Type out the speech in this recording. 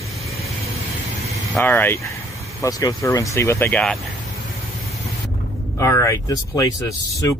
All right, let's go through and see what they got. All right, this place is super